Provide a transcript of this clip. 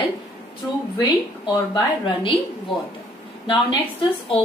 Through wind or by running water. Now next is